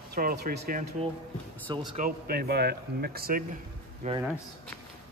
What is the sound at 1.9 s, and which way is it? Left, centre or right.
A man's voice, right.